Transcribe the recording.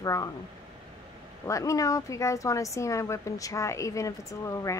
Wrong. Let me know if you guys want to see my WIP and chat, even if it's a little random.